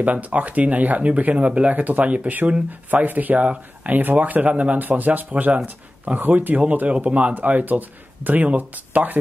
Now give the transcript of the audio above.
Je bent 18 en je gaat nu beginnen met beleggen tot aan je pensioen, 50 jaar, en je verwacht een rendement van 6%. Dan groeit die €100 per maand uit tot 380